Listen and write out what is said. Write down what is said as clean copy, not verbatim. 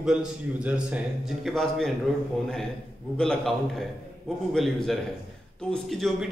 Google users हैं, जिनके पास भी एंड्रॉयड फ़ोन है, गूगल अकाउंट है, वो गूगल यूज़र है, तो उसकी जो भी।